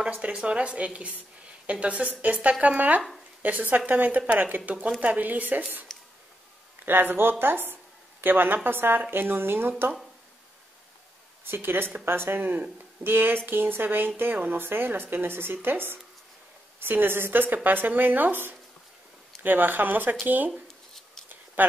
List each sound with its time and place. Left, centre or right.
0.0 s speech: right
6.8 s a woman's voice: right
11.4 s a woman's voice: right
20.6 s a sound: centre
21.6 s speech: right